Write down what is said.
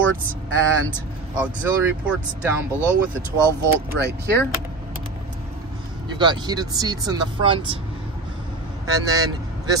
Ports and auxiliary ports down below with a 12 volt right here. You've got heated seats in the front, and then this